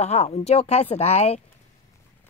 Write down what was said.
哈，我们就开始来。